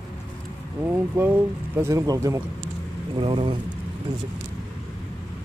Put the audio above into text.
Un Cuau, casi un Cuauhtémoc. Ahora, ahora, espérense.